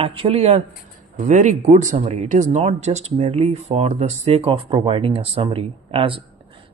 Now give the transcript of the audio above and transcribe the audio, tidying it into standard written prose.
Actually a very good summary. It is not just merely for the sake of providing a summary, as